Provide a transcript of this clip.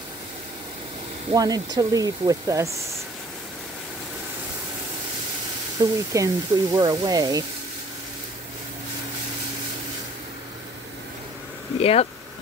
Wanted to leave with us the weekend we were away. Yep.